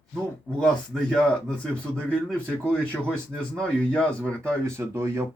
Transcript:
Ну, власне, я над цим задовільнився. І коли я чогось не знаю, я звертаюся до японців.